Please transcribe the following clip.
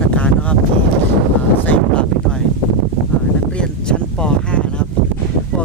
การนะครับที่ ใส่ปลาไปหน่อย นักเรียนชั้นป .5 นะครับ